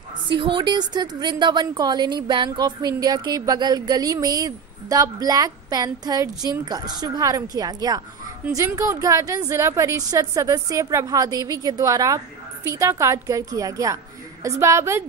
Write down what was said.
सिहोडी स्थित Vrindavan colony bank of India के बगल गली में the black panther gym का शुभारंभ किया गया। जिम का उद्घाटन जिला परिषद सदस्य प्रभा देवी के द्वारा फीता काट कर किया गया। इस बाबत।